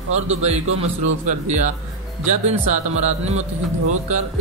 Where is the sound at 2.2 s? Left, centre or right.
Right.